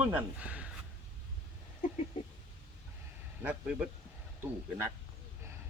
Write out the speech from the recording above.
นั่น หนักไปเบิด ตู้ก็หนัก